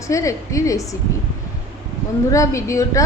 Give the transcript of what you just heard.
একটি রেসিপি। বন্ধুরা, ভিডিওটা।